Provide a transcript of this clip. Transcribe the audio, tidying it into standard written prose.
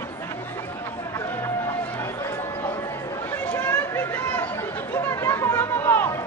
Tout va bien pour le moment.